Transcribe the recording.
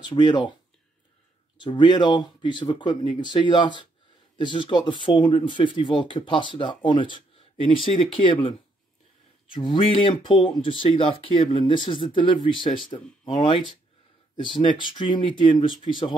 It's radar. It's a radar piece of equipment. You can see that. This has got the 450 volt capacitor on it. And you see the cabling. It's really important to see that cabling. This is the delivery system, all right? This is an extremely dangerous piece of